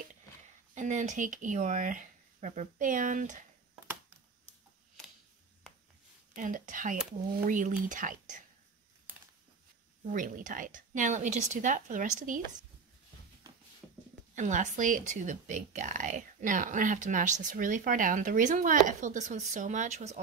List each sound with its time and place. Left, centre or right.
0.7 s speech: right
6.3 s speech: right
10.1 s speech: right
14.3 s speech: right